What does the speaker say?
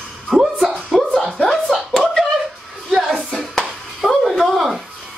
What's up? What's up? What's up? Okay. Yes. Oh my God.